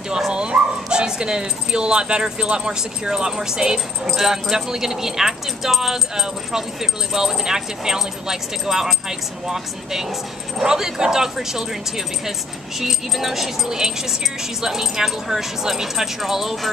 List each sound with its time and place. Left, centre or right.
0.3 s speech: right